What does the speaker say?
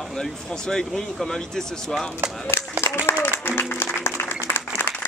On a eu François Aigron comme invité ce soir. Voilà, merci.